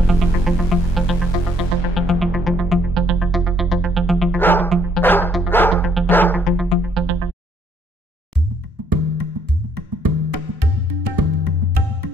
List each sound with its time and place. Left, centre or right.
0.1 s music: centre
8.8 s music: right